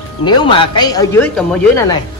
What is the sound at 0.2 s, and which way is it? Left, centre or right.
Speech, centre.